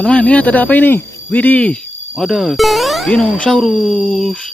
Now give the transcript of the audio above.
Teman-teman, lihat ada apa ini? Widih, ada dinosaurus.